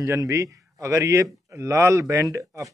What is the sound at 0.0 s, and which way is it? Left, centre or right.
Speech, right.